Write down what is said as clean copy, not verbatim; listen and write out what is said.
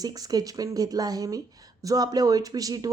Sketch pen घेतला आहे मी, जो आपल्या OHP शीटवर.